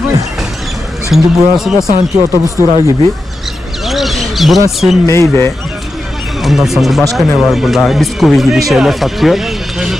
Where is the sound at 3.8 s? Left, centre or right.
Centre.